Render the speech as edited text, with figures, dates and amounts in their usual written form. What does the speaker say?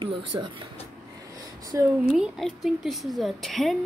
Blows up. So me, I think this is a 10.